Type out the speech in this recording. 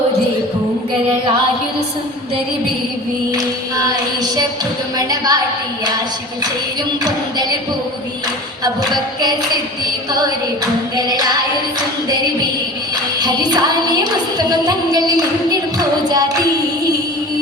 പൂങ്കരളായൊരു സുന്ദരി ബീവി. ആയിഷ പുതുമണവാട്ടി ആശികിൽ ചേരും പൊന്തളിർ പൂവി. അബുബക്കർ സിദ്ദീഖോരെ പൂങ്കരളായൊരു സുന്ദരി ബീവി. ഹരിസാലി മുസ്തഫ തങ്ങളിൽ എങ്കിടും ഹോജാതി.